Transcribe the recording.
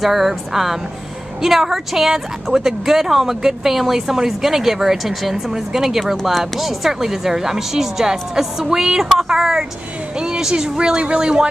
Deserves, you know, her chance with a good home, a good family, someone who's going to give her attention, someone who's going to give her love, because she certainly deserves it. I mean, she's just a sweetheart, and, you know, she's really, really